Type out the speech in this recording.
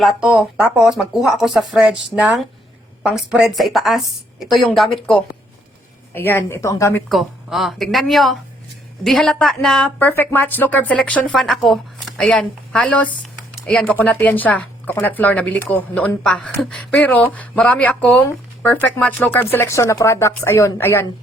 Plato. Tapos, magkuha ako sa fridge ng pang-spread sa itaas. Ito yung gamit ko. Ayan, ito ang gamit ko. Ah, tignan nyo. Di halata na perfect match low carb selection fan ako. Ayan, halos, ayan, coconut yan siya. Coconut flour na bili ko noon pa. Pero, marami akong perfect match low carb selection na products. Ayun, ayan.